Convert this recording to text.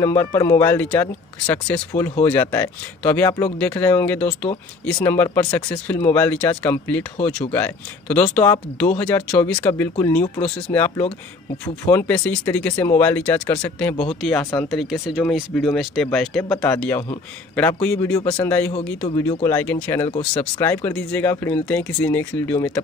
Number पर mobile recharge successful हो जाता है। तो अभी आप लोग देख रहे होंगे दोस्तों, इस नंबर पर successful mobile recharge complete हो चुका है। तो दोस्तों आप 2024 का बिल्कुल न्यू प्रोसेस में आप लोग फ़ोन पे से इस तरीके से मोबाइल रिचार्ज कर सकते हैं, बहुत ही आसान तरीके से, जो मैं इस वीडियो में step by step बता दिया हूँ। अगर आपको ये वीडियो पसंद आई होगी तो वीडियो को like and channel को सब्सक्राइब कर दीजिएगा। फिर मिलते हैं किसी नेक्स्ट वीडियो में, तब।